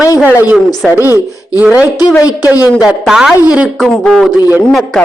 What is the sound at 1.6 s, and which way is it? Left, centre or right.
Speech, centre.